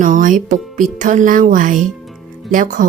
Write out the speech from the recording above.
น้อยปกปิดท่อนล่างไว้ แล้วขอ